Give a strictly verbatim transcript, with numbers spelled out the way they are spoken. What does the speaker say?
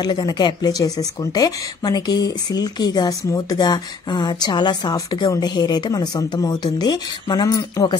కనుక అప్లై చేసేసుకుంటే మనకి సిల్కీగా, స్మూత్గా, చాలా సాఫ్ట్గా ఉండే హెయిర్ అయితే మన సొంతం అవుతుంది. మనం ఒక